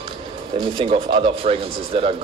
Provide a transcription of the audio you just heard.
Let me think of other fragrances that are